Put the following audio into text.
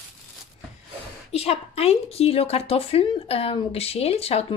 Ich habe 1 Kilo Kartoffeln geschält. Schaut